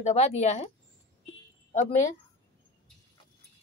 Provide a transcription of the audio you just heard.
दबा दिया है। अब मैं।